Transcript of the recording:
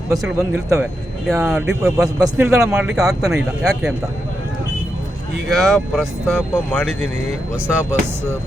ಬಸ್ಸುಗಳು ಬಂದು ನಿಲ್ತವೆ. ಬಸ್ ನಿಲ್ದಾಣ ಮಾಡಲಿಕ್ಕೆ ಆಗ್ತಾನೆ ಇಲ್ಲ, ಯಾಕೆ ಅಂತ? ಈಗ ಪ್ರಸ್ತಾಪ ಮಾಡಿದ್ದೀನಿ, ಹೊಸ ಬಸ್.